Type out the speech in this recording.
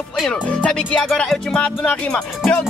Fluindo. Sabe que agora eu te mato na rima. Meu